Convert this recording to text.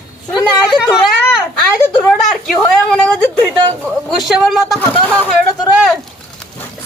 শুন, আঁই তো তোরে আর কি হয় মনে করছি, তুই তো গুস্সাবার মতো হতা ন হয় তোরে।